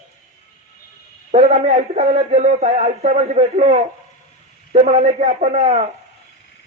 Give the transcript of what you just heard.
परत आम्ही आयुक्त कार्यालयात गेलो, आयुक्त साहेबांशी भेटलो. ते म्हणाले की आपण.